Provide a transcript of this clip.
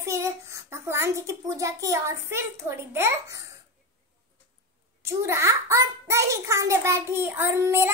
फिर भगवान जी की पूजा की और फिर थोड़ी देर चूड़ा और दही खाने बैठी। और मेरा।